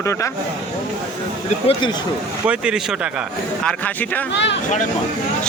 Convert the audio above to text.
ছোটোটা? 3500। 3500 টাকা। আর খাসিটা? 5.5।